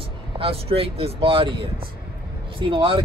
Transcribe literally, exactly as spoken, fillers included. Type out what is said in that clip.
How straight this body is. I've seen a lot of